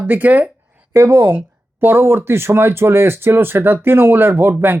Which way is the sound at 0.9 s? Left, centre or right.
Right.